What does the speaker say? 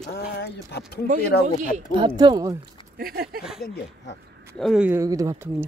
아, 이제 밥통 빼라고. 밥통. 밥통. 밥 땡겨. 밥. 여기도 밥통이네.